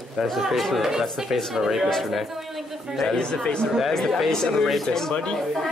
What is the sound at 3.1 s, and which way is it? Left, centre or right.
Speech, centre.